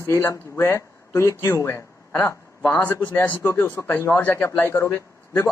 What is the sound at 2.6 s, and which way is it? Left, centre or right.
Speech, centre.